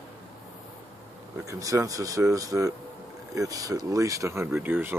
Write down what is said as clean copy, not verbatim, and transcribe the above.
The consensus is that it's at least 100 years old.